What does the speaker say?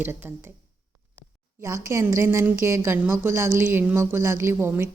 ಇರುತ್ತಂತೆ. ಯಾಕೆ ಅಂದರೆ ನನಗೆ ಗಂಡು ಮಗುಲಾಗಲಿ ಹೆಣ್ಮಗುಲಾಗಲಿ ವಾಮಿಟ್.